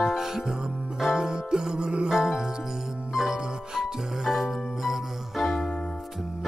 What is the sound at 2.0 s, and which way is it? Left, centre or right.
Music, centre.